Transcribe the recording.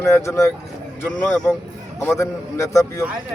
নেওয়ার জন্য এবং আমাদের নেতা প্রিয়।